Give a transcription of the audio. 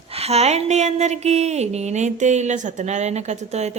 Hi అండి అందరికీ. నేనైతే ఇలా సత్యనారాయణ కథతో అయితే.